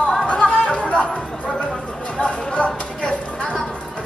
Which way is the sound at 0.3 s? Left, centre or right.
Left.